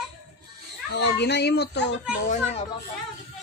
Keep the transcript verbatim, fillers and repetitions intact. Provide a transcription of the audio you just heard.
Kalau Gina imut tuh, bawanya nggak apa-apa.